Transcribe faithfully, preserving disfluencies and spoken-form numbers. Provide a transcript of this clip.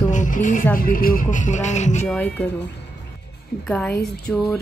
तो प्लीज़ आप वीडियो को पूरा एंजॉय करो। गाइस, जो।